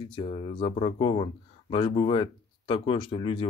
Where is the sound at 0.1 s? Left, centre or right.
Left.